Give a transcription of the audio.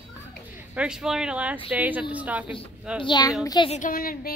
We're exploring the last days of the stock of the field. Yeah, because it's going to bed.